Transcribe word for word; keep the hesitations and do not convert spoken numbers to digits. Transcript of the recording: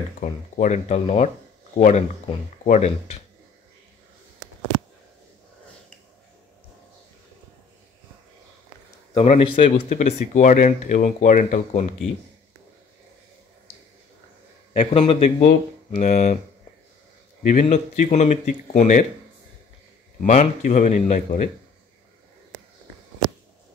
কোণ, কোয়াড্রেন্টাল not, quadrant কোণ, quadrant. তো আমরা নিশ্চয়ই বুঝতে পেরেছি কোয়াড্রেন্ট এবং কোয়াড্রেন্টাল কোণ কি। এখন আমরা দেখব বিভিন্ন ত্রিকোণমিতিক কোণের মান কিভাবে নির্ণয় করে।